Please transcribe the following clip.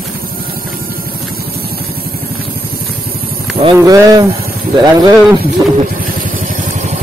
Monggo, tidak langkung.